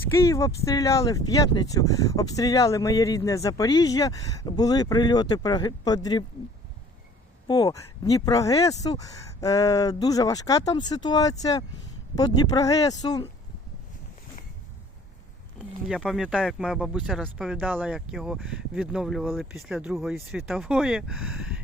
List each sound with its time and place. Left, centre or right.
0.1 s speech: centre
7.4 s speech: centre
15.9 s speech: centre